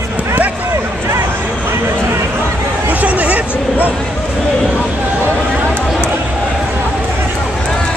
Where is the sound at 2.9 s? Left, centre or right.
Right.